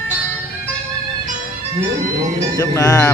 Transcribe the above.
Chút nữa.